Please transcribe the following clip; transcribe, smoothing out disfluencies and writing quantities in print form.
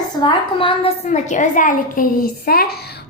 Var. Kumandasındaki özellikleri ise